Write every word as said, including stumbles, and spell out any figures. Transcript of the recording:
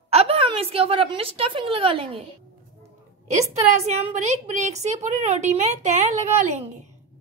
अब हम इसके ऊपर अपनी स्टफिंग लगा लेंगे। इस तरह से हम बारीक बारीक सी पूरी रोटी में तह लगा लेंगे।